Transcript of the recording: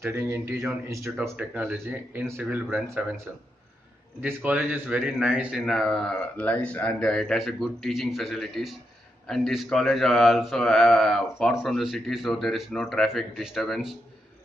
Studying in Tejon Institute of Technology in Civil Branch 7 Sem. This college is very nice in lies and it has a good teaching facilities. And this college are also far from the city, so there is no traffic disturbance.